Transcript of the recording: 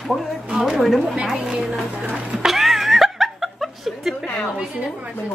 Mỗi người đứng một cái. What's she doing?